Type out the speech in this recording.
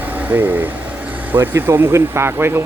นี่ เปิดขี้ตมขึ้นตากไว้ข้าง